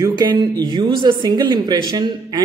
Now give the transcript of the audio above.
You can use a single impression.